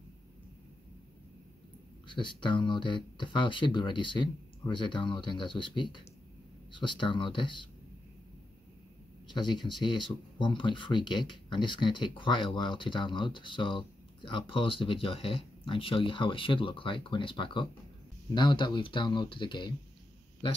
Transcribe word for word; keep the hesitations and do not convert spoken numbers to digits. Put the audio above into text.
So it's downloaded. The file should be ready soon, or is it downloading as we speak? So let's download this. So as you can see, it's one point three gig, and this is gonna take quite a while to download. So I'll pause the video here and show you how it should look like when it's back up. Now that we've downloaded the game, let's